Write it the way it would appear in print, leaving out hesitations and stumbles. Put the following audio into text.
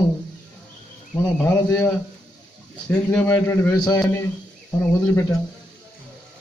మన భారతీయ సేంద్రియమైనటువంటి వ్యవసాయాన్ని మనం వదిలిపెట్టాం.